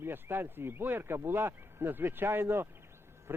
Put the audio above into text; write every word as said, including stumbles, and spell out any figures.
Біля станції Боярка була надзвичайно.